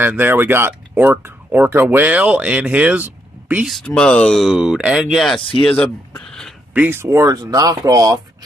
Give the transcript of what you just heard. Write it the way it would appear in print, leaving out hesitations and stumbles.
And there we got Orcawhale in his beast mode. And yes, he is a Beast Wars knockoff.